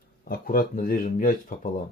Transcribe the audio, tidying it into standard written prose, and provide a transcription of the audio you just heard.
Аккуратно режем яйца пополам.